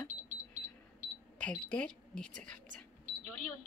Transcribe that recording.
50 дээр 1 цаг авцсан.